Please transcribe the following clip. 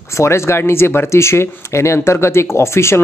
Forest ગાર્ડની જે ભરતી છે એને અંતર્ગત એક ઓફિશિયલ.